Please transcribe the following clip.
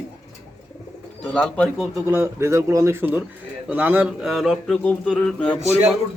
তো লালপাড়ি কবুতরগুলো রেজাল্টগুলো অনেক সুন্দর। তো নানার লফটের কবুতরের পরিমাণ।